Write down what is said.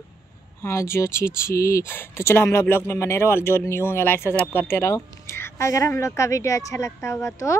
हाँ जो छी छी। तो चलो हम लोग ब्लॉग में बने रहो और जो न्यू होंगे लाइक सब्सक्राइब करते रहो। अगर हम लोग का वीडियो अच्छा लगता होगा तो।